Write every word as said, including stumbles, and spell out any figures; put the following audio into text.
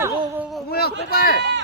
동호 형, 꼬발.